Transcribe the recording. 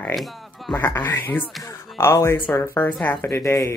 My eyes always for the first half of the day.